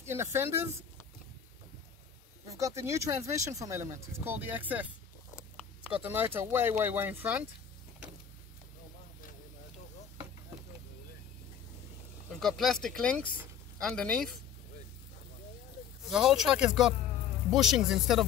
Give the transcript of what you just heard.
In the fenders, we've got the new transmission from Element. It's called the XF. It's got the motor way, way, way in front. We've got plastic links underneath. The whole truck has got bushings instead of